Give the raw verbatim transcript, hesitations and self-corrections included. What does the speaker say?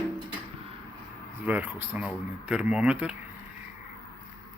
Зверху встановлений термометр.